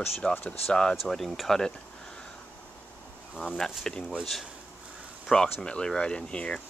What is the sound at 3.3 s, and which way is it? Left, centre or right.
Speech, centre.